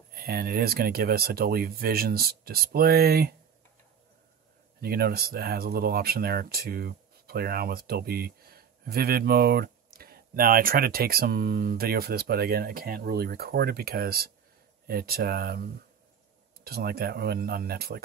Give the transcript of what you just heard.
And it is going to give us a Dolby Vision display. And you can notice that it has a little option there to play around with Dolby Vivid mode. Now, I try to take some video for this, but again, I can't really record it because it doesn't like that when on Netflix.